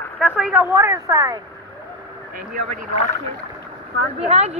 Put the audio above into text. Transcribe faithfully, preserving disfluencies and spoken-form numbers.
That's why you got water inside. And he already lost his. It's behind you.